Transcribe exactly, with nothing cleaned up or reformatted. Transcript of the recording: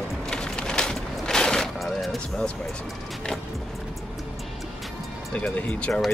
Oh man, this smells spicy. They got the heat chart right.